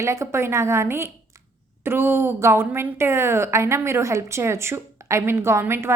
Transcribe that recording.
చేయలేకపోయినా కానీ through government అయినా మీరు హెల్ప్ చేయొచ్చు. I mean government.